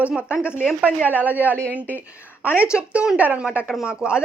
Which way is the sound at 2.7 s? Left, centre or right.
Centre.